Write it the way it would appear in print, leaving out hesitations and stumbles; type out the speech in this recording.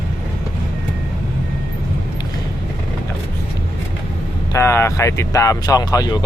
ถ้าใครติดตามช่องเขาอยู่